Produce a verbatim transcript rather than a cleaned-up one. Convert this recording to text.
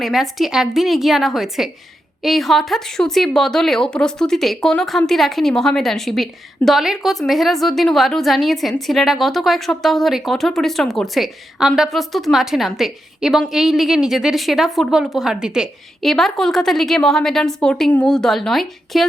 ম্যাচটি একদিন এগিয়ে আনা হয়েছে। এই হঠাৎ সূচি বদলেও প্রস্তুতিতে কোনো খামতি রাখেনি মোহামেডান শিবির। দলের কোচ মেহরাজউদ্দিন ওয়ারু জানিয়েছেন, ছেলেরা গত কয়েক সপ্তাহ ধরে কঠোর পরিশ্রম করছে। আমরা প্রস্তুত মাঠে নামতে এবং এই লিগে নিজেদের সেরা ফুটবল উপহার দিতে। এবার কলকাতা লিগে মোহামেডান স্পোর্টিং মূল দল নয়, খেল।